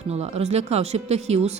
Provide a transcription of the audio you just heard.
Розлякавши птахів у.